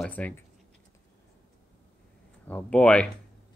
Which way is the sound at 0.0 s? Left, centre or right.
Centre.